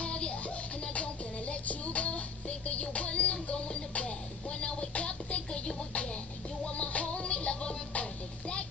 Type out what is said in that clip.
Have ya, and I don't plan to let you go. Think of you when I'm going to bed. When I wake up, think of you again. You are my homie, lover, and friend. Exactly.